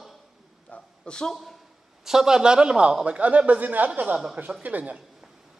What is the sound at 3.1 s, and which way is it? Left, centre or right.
A man's voice, right.